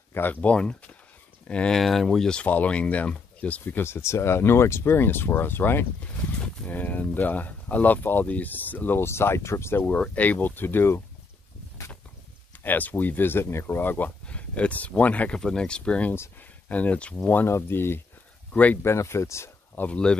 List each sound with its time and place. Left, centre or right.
0.1 s speech: left
1.8 s speech: centre
2.4 s speech: left
5.9 s speech: centre; by 9.9 s left
9.9 s speech: centre
12.6 s speech: left
17.5 s speech: left
18.5 s speech: left
18.8 s speech: left
19.8 s speech: centre